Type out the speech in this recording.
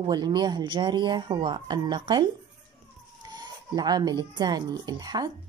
المياه الجارية هو النقل، العامل الثاني الحت.